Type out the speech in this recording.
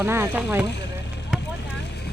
หน้าจักหน่อยนะ.